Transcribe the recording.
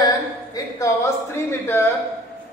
It covers 3 meter.